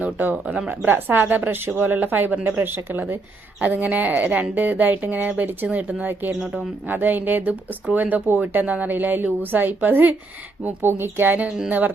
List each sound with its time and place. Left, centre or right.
0.0 s speech: right
0.4 s speech: centre
0.9 s speech: right
6.4 s speech: centre
6.8 s speech: right
11.3 s speech: centre